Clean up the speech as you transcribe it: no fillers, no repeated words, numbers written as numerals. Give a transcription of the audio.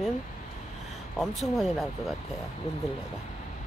엄청 많이 날 것 같아요. 민들레가.